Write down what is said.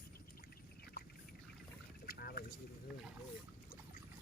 ไปปลาไว้กินเฮ้ย